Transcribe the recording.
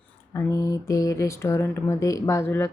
आणि ते रेस्टॉरंटमध्ये बाजूला.